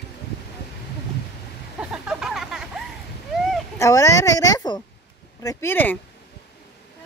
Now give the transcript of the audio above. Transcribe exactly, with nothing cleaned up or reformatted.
Ahora de regreso. Respiren.